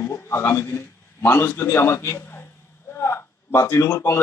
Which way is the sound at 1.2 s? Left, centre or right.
Left.